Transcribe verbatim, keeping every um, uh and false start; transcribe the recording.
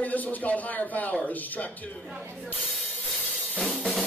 This one's called Higher Power. This is track two.